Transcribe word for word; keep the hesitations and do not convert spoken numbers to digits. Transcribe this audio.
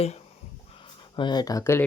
અહીંયા ઢાકેલી.